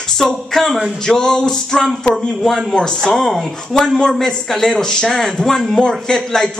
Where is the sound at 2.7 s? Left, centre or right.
Centre.